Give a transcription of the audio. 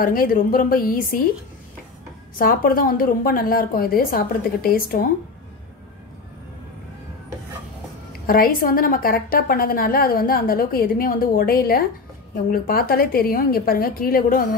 பாருங்கள், இது ரொம்ப ரொம்ப ஈஸி. சாப்பிட்றதும் வந்து ரொம்ப நல்லாயிருக்கும். இது சாப்பிட்றதுக்கு டேஸ்ட்டும். ரைஸ் வந்து நம்ம கரெக்டாக பண்ணதுனால அது வந்து அந்த அளவுக்கு எதுவுமே வந்து உடையில. உங்களுக்கு பார்த்தாலே தெரியும். இங்கே பாருங்கள், கீழே கூட வந்து.